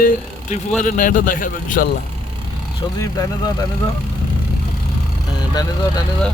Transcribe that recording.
টিপু ভাইয়ের ন্যায়টা দেখাবে ইনশাল্লাহ। সজীব ডানে যাও, ডানে যাও, হ্যাঁ ডানে যাও, ডানে যাও।